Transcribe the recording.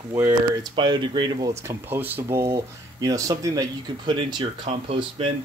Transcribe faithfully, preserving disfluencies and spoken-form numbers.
where it's biodegradable, it's compostable, you know, something that you could put into your compost bin.